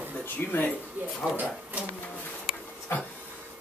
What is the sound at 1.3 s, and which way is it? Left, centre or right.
Speech, right.